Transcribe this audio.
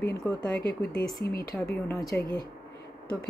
भी इनको होता है कि कोई देसी मीठा भी होना चाहिए। तो फिर।